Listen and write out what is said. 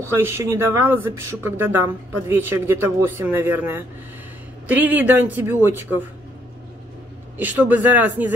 Ухо еще не давала, запишу, когда дам. Под вечер, где-то 8, наверное. 3 вида антибиотиков. И чтобы за раз не